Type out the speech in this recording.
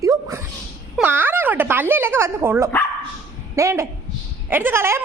അയ്യോ, മാറാങ്ങോട്ട്, പല്ലിലൊക്കെ വന്ന് കൊള്ളും. വേണ്ടേ, എടുത്ത് കളയാൻ.